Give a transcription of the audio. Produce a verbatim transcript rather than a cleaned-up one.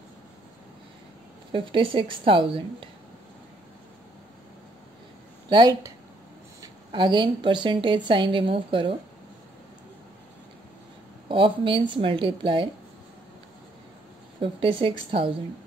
Fifty six thousand, right? Again percentage sign remove करो, of means multiply fifty six thousand.